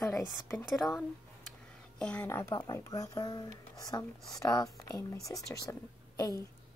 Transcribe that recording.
That I spent it on. And I bought my brother some stuff and my sister some a.